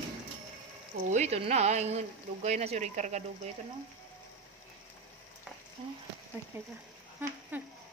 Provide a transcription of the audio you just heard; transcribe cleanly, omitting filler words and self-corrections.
Uy, ito na. Dugay na si Ricardo, dugay ito na. Oh, ay, ito.